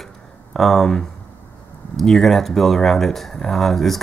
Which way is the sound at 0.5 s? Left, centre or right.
Centre.